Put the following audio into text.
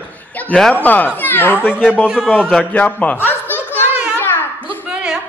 Yapma. Bulut'unki bozuk olacak, yapma. Bulut böyle yap. Bulut böyle yap.